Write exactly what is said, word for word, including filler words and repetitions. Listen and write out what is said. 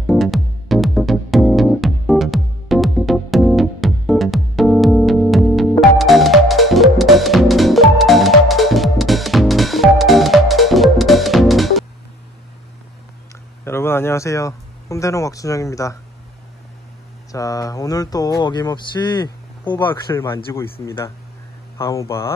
여러분 안녕하세요. 홈대농 곽준영입니다. 자, 오늘 또 어김없이 호박을 만지고 있습니다. 밤호박.